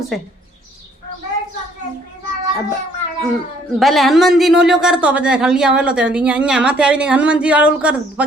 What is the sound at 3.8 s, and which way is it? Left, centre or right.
A woman's voice, centre.